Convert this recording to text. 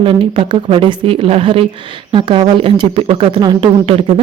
పక్కకు పడేసి లహరి నాకు కావాలి అని చెప్పి ఒక అతను అంటూ ఉంటాడు కదా.